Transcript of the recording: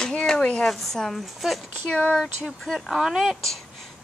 Here we have some foot cure to put on it.